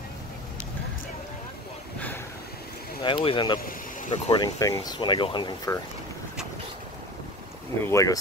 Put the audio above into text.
I always end up recording things when I go hunting for new Lego.